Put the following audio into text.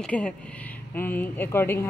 के अकॉर्डिंग।